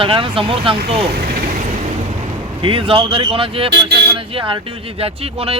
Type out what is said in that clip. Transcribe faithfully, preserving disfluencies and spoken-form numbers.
सगळ्यांना समोर सांगतो, ही जबाबदारी कोणाची आहे? प्रशासनाची, आर टी ओची. ज्याची कोणाही.